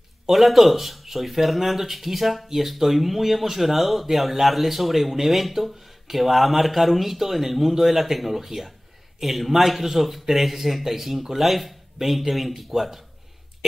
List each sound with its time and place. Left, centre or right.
0.3 s speech: centre